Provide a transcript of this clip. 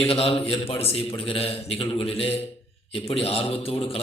ஏற்பாடு செய்யப்படுகிற நிகழ்வுகளிலே எப்படி ஆர்வத்தோடு.